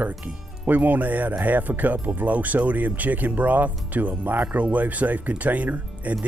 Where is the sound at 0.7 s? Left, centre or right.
Right.